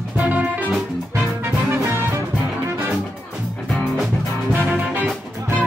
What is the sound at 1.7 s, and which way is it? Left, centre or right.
Music, right.